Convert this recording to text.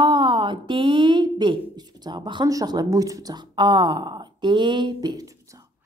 ADB üçbucağı. Baxın uşaqlar, bu üçbucaq. ADB üçbucağı.